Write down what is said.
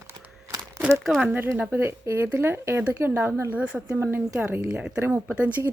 ഇതൊക്കെ വന്നിട്ടുണ്ട്. അപ്പോൾ ഇത് ഏതിൽ ഏതൊക്കെ ഉണ്ടാവും എന്നുള്ളത് സത്യം പറഞ്ഞാൽ എനിക്കറിയില്ല. ഇത്രയും 35.